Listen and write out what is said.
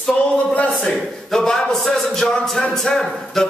Stole the blessing. The Bible says in John 10:10, the